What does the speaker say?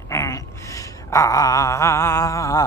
Ah.